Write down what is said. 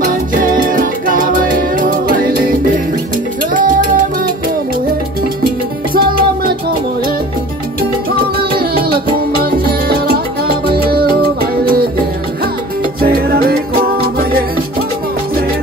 Cumbanchera, caballero, baile bien. Solo me como es, solo me como es. La cumbanchera, caballero, baile bien. Será como es.